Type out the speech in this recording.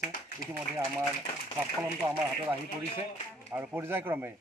ইতিমধ্যে আমাৰ প্ৰাককলনটো আমাৰ হাতত আহি পৰিছে আৰু পৰ্যায়ক্ৰমে।